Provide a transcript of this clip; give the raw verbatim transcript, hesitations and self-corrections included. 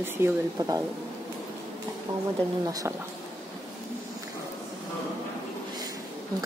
Fío del Prado. Vamos a meternos en una sala.